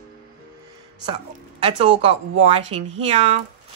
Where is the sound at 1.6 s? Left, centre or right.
Right.